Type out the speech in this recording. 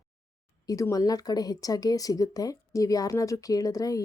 ಇದು ಮಲೆನಾಡು ಕಡೆ ಹೆಚ್ಚಾಗೇ ಸಿಗುತ್ತೆ. ನೀವು ಯಾರನ್ನಾದ್ರೂ ಕೇಳಿದ್ರೆ.